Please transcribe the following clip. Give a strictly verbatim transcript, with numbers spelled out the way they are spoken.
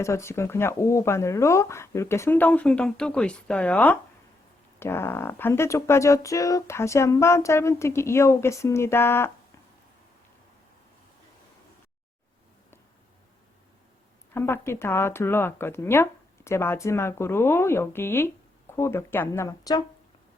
그래서 지금 그냥 오 호 바늘로 이렇게 숭덩숭덩 뜨고 있어요. 자, 반대쪽까지 쭉 다시 한번 짧은뜨기 이어오겠습니다. 한 바퀴 다 둘러왔거든요. 이제 마지막으로 여기 코 몇 개 안 남았죠?